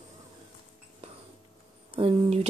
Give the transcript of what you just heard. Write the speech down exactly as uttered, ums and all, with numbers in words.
And you